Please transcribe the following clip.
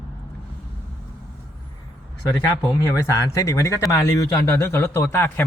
สวัสดีครับผมเฮียไพศาลเทคนิควันนี้ก็จะมารีวิวจอ Android กับรถโตโยต้าแคม